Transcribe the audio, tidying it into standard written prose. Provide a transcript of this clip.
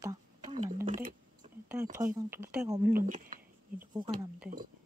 딱 맞는데? 일단 더 이상 둘 데가 없는 이 보관함들.